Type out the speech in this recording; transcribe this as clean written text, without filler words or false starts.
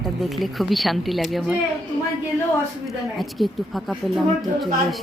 দেখলে খুবই শান্তি লাগে আমার। তোমার গেলেও অসুবিধা নাই। আজকে একটু ফাঁকা পেলাম তো চলে।